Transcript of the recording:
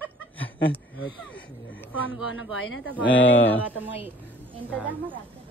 Phone गर्नु भएन त, नभए त म इन्तजारमा राख्छु।